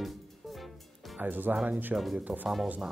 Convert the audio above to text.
Aj zo zahraničia, bude to famózna.